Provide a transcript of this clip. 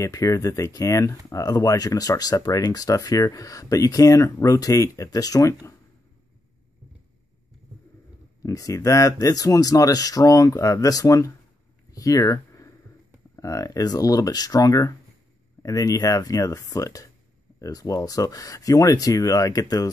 Appear that they can. Otherwise, you're going to start separating stuff here. But you can rotate at this joint. You can see that. This one's not as strong. This one here is a little bit stronger. And then you have, you know, the foot as well. So if you wanted to get those